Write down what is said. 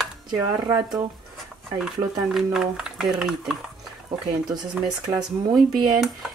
Lleva rato ahí flotando y no derrite. Ok, entonces mezclas muy bien.